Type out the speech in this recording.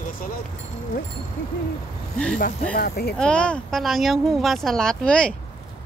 อุ๊ย บอกว่าไปเฮ็ด เออ ฝรั่งยังฮู้ว่าสลัดเว้ย